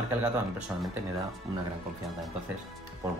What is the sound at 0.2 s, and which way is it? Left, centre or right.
Speech, centre.